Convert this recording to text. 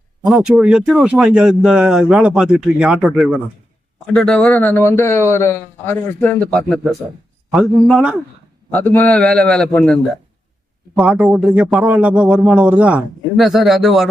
ஆனால் எத்தனை வருஷமா இங்கே இந்த வேலை பார்த்துக்கிட்டு இருக்கீங்க ஆட்டோ டிரைவரா? ஆட்டோ டிரைவரை நான் வந்து ஒரு 6 வருஷத்துலேருந்து பார்த்துன்னு சார். அதுக்கு முன்னால? அதுக்கு முன்னாடி வேலை பண்ணியிருந்தேன். இப்போ ஆட்டோ ஓட்டுறீங்க, பரவாயில்லப்பா, வருமானம் வருதா? என்ன சார் அது?